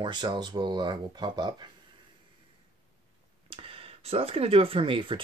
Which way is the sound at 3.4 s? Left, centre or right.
Right.